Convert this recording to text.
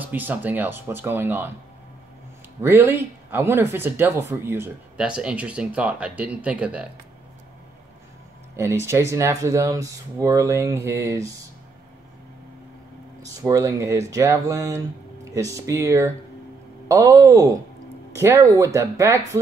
Be something else. What's going on? Really? I wonder if it's a devil fruit user. That's an interesting thought. I didn't think of that. And he's chasing after them, swirling his javelin, his spear. Oh! Carrot with the backflip.